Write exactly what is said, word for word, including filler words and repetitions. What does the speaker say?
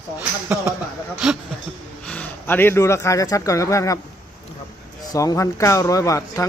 สองพันเก้าร้อย บาทนะครับ อันนี้ดูราคาชัดๆก่อนครับท่านครับ สองพันเก้าร้อย บาททั้ง